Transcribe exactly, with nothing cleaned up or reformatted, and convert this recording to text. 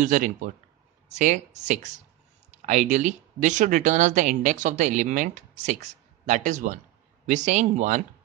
User input, say six. Ideally, this should return us the index of the element six, that is one. We're saying one.